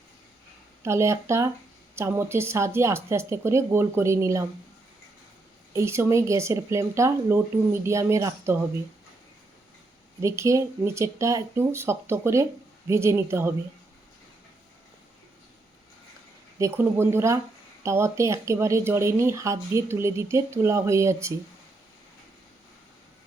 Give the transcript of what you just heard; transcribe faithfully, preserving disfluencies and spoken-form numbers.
তাহলে একটা চামচের সাহায্যে আস্তে আস্তে করে গোল করে নিলাম। এই সময় গ্যাসের ফ্লেমটা লো টু মিডিয়ামে রাখতে হবে, রেখে নিচেরটা একটু শক্ত করে ভেজে নিতে হবে। দেখুন বন্ধুরা, তাওয়াতে একেবারে জড়েনি, হাত দিয়ে তুলে দিতে তোলা হয়ে যাচ্ছে।